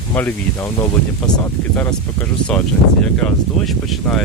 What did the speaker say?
Мальвіна, оновлені посадки. Зараз покажу саджанці. Якраз дощ починає.